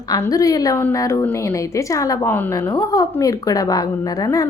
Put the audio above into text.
అందరూ ఎలా ఉన్నారు? నేనైతే చాలా బాగున్నాను. హోప్ మీరు కూడా బాగున్నారని.